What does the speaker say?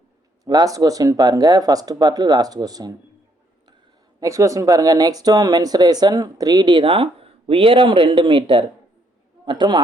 Last question பாருங்கள், first பார்ட்டில் last question. Next question பாருங்கள். நெக்ஸ்ட்டும் மென்சுரேஷன் 3D தான். உயரம் 2 மீட்டர் மற்றும்